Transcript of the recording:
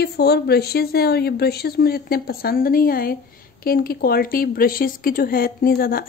ये 4 ब्रशेज़ हैं और ये ब्रशेज़ मुझे इतने पसंद नहीं आए कि इनकी क्वालिटी ब्रशेज़ की जो है इतनी ज़्यादा।